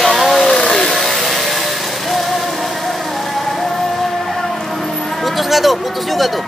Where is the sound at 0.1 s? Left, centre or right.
Centre.